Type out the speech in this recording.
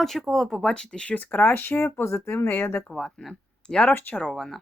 Очікувала побачити щось краще, позитивне і адекватне. Я розчарована.